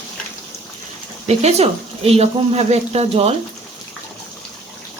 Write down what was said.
দেখেছো, এইরকমভাবে একটা জল।